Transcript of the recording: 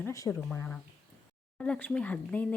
ಶುರು ಮಾಡೋಣ. ಮಹಾಲಕ್ಷ್ಮಿ 15ನೇ.